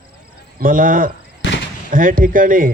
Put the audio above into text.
मला ह्या ठिकाणी.